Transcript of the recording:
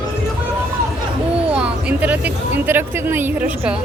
О, інтерактивна іграшка.